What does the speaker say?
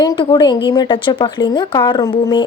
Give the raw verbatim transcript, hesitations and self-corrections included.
Paint கூட எங்கேயுமே touch-up ஆகலைங்க. Car ரொம்பவுமே.